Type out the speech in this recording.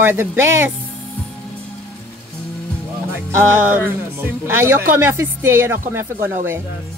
Are the best. Wow. And you come here for stay, you don't come here for go nowhere.